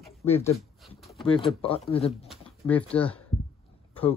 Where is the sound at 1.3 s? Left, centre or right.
Centre.